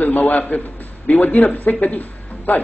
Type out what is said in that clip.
المواقف بيودينا في السكة دي. طيب.